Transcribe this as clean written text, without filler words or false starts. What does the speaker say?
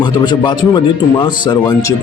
महत्त्वाच्या बातमीमध्ये तुम्हा सर्वांचे.